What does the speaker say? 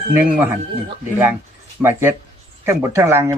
หนึ่งว่าหันนี่เด็กล่างมาเจ็ดทั้งบนทั้งล่าง